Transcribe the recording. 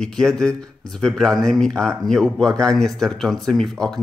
I kiedy z wybranymi, a nieubłaganie sterczącymi w oknie.